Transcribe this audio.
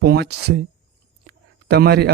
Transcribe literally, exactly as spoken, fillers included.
પહોંચશે. તમારી.